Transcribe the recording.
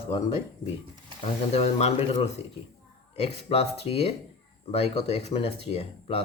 One by b। এখন এখান থেকে আমাদের মান বের করতে বলছি কি? X plus three a by কত? X minus three a plus।